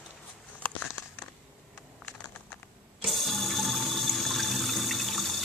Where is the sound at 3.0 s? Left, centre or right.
Centre.